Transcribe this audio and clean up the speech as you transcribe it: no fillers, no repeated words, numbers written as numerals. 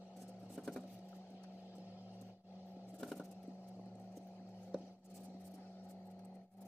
(no speech)